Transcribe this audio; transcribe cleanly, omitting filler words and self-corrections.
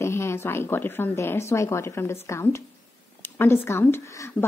Hain, so I got it from there. So I got it from discount, on discount.